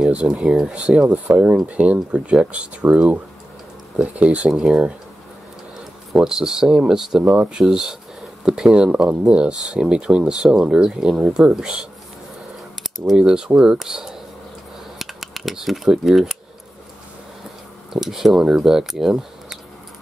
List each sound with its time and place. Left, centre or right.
0.0 s speech: centre
4.5 s speech: centre
6.1 s speech: centre
17.9 s speech: centre